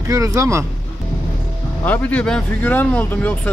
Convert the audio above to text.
Bakıyoruz ama abi diyor ben figüran mı oldum yoksa?